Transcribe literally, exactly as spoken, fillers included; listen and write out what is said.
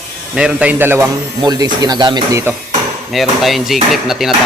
Meron tayong dalawang moldings ginagamit dito. Meron tayong J-clip na tinatawag.